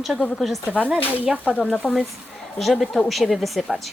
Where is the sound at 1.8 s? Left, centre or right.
Centre.